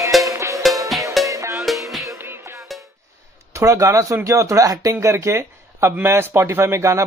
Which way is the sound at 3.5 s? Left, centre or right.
Right.